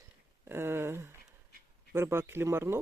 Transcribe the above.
Верба Кілімарнок.